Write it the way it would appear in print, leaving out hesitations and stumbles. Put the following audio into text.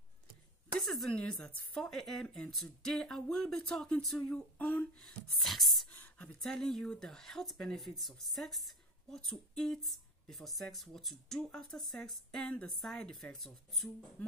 This is the news at 4 a.m. and today I will be talking to you on sex. I'll be telling you the health benefits of sex, what to eat before sex, what to do after sex, and the side effects of too much.